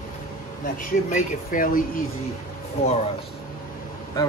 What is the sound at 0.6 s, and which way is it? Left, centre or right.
Speech, left.